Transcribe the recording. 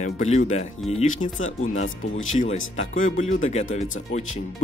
Блюдо. Яичница у нас получилась. Такое блюдо готовится очень